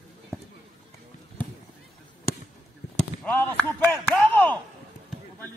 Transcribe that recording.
Bravo, super, bravo!